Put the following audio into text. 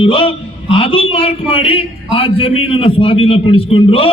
ಅದು ಮಾರ್ಕ್ ಮಾಡಿ ಆ ಜಮೀನನ್ನ ಸ್ವಾಧೀನ ಪಡಿಸಿಕೊಂಡ್ರು.